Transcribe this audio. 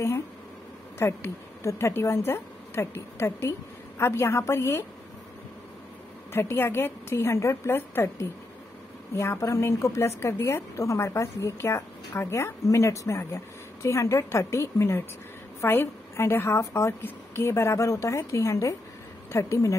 हैं 30, तो 31 जा 30, 30। अब यहाँ पर ये 30 आ गया, 300 प्लस 30, यहाँ पर हमने इनको प्लस कर दिया तो हमारे पास ये क्या आ गया, मिनट्स में आ गया 330 मिनट्स। 5.5 our किसके बराबर होता है, 330 मिनट।